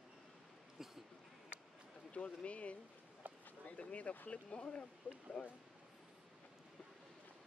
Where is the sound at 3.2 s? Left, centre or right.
Right.